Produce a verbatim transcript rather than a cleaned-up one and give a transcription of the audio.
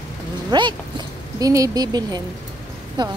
Rek! Binibibilhin. Ito.